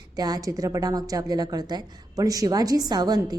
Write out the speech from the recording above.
त्या चित्रपटामागच्या आपल्याला कळत आहेत. पण शिवाजी सावंत.